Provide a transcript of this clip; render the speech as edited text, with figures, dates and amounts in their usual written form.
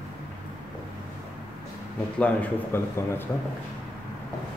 نطلع نشوف بلكونتها.